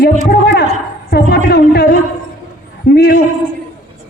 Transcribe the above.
ఎప్పుడు కూడా సపోర్ట్గా ఉంటారు. మీరు.